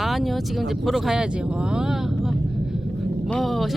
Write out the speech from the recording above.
아니요, 지금 이제 보러 가야지. 와, 멋.